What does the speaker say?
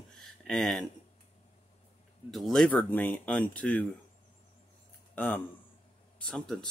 and delivered me unto something.